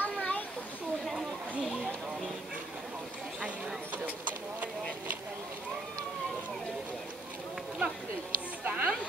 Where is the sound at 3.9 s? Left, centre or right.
Right.